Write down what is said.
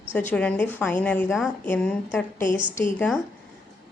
So చూడండి, ఫైనల్గా ఎంత టేస్టీగా.